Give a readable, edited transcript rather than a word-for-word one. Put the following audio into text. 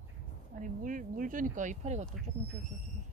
아니, 물 주니까 이파리가 또 조금.